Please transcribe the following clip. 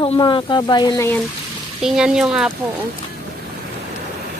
Mga kabayan na yan. Tingnan nyo nga po. Oh.